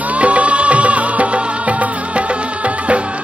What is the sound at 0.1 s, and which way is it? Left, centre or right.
Music, right.